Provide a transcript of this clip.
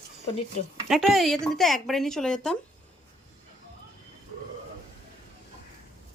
পনিরটা। একটা ইয়েতে দিতে একবারে নিয়ে চলে যেতাম।